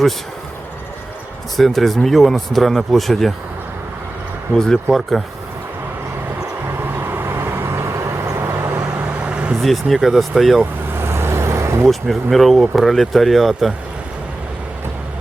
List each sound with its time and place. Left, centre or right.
1.5 s speech: centre
4.5 s speech: centre
6.8 s vehicle: right
9.2 s vehicle: centre
9.6 s speech: centre
10.6 s vehicle: right
11.9 s speech: centre